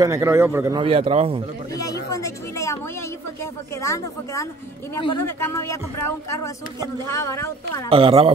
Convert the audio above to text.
Creo yo, porque no había trabajo. Y ahí fue donde Chuy le llamó y ahí fue que fue quedando, fue quedando. Y me acuerdo que Cama había comprado un carro azul que nos dejaba varado toda la Agarraba.